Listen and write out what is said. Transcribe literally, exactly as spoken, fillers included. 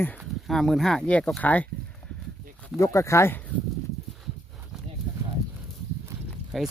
ห้าหมื่นห้าแยกก็ขาย ยกก็ขาย ใคร